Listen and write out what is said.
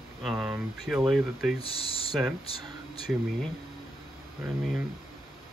PLA that they sent to me. I mean,